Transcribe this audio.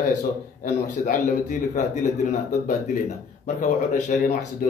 Dhahayso Sayid Cali lama dili karo, haddii la dilana dad baan dilayna. Marka wuxuu sheegay in wax.